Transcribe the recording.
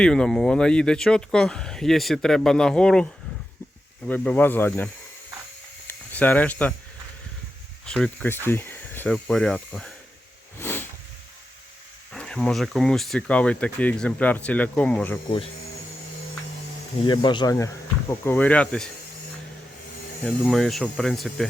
Рівному вона їде чітко, якщо треба на гору, вибива задня. Вся решта швидкості, все в порядку. Може, комусь цікавий такий екземпляр ціляком, може, когось є бажання поковирятись. Я думаю, що в принципі.